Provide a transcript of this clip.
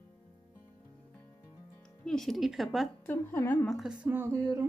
Yeşil ipe battım. Hemen makasımı alıyorum.